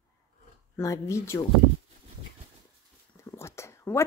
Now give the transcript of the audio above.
На видео. Вот. Вот.